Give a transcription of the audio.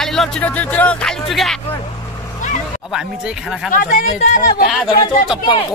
ल छिटो छिटो छिटो खाली चुक्या। अब हामी चाहिँ खाना खान झर्दैछौँ। कहाँ झर्दैछौँ? चप्पलको।